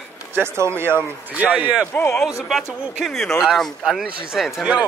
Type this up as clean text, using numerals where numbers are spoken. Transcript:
Just told me to shout you. Yeah, bro, I was about to walk in, you know. I'm literally saying 10 minutes.